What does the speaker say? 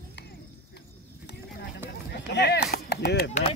ये।